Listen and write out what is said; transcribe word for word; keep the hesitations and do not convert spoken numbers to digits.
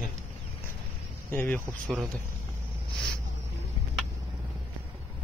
ये भी खूबसूरत है।